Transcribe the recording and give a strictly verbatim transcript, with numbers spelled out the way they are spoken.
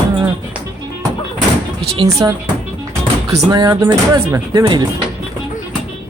Ha. Hiç insan kızına yardım etmez mi? Değil mi Elif?